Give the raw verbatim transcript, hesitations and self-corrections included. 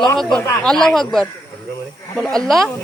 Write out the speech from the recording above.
আল্লাহু আকবার, আল্লাহু আকবার বলো, আল্লাহ।